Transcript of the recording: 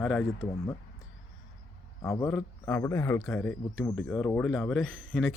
രാജ്യത്ത് വന്ന് അവർ അവിടെ ആൾക്കാരെ ബുദ്ധിമുട്ടിച്ച്, റോഡിൽ അവരെ ഇങ്ങനെ.